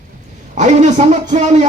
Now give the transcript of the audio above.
5 సంవత్సరాలు.